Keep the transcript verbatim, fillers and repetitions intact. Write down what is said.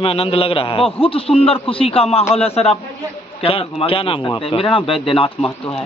में आनंद लग रहा है? बहुत सुंदर खुशी का माहौल है सर। आप क्या क्या नाम हुआ आपका? मेरा नाम वैद्यनाथ महतो है।